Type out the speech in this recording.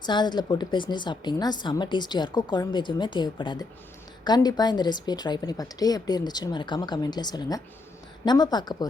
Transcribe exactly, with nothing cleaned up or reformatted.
சாதத்தில் போட்டு பிசைஞ்சு சாப்பிட்டிங்கன்னா செம்ம டேஸ்டியாக இருக்கும். குழம்பு எதுவுமே தேவைப்படாது. கண்டிப்பாக இந்த ரெசிபியை ட்ரை பண்ணி பார்த்துட்டு எப்படி இருந்துச்சுன்னு மறக்காமல் கமெண்ட்டில் சொல்லுங்கள். நம்ம பார்க்க போகிற.